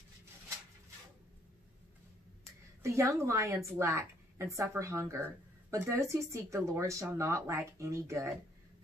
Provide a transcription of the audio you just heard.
The young lions lack and suffer hunger, but those who seek the Lord shall not lack any good.